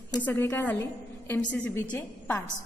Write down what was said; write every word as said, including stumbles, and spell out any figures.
हे सगळे काय झाले? M C C बीचे पार्ट्स.